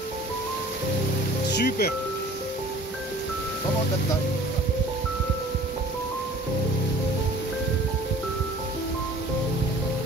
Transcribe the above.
Super.